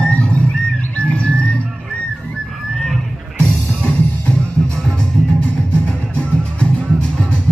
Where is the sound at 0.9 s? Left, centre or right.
Left.